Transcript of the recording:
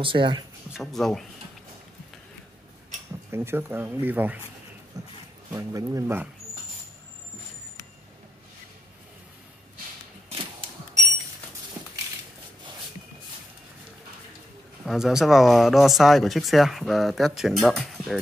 Xe sóc dầu, bánh trước cũng bi vòng, bánh nguyên bản. Giờ sẽ vào đo size của chiếc xe và test chuyển động để.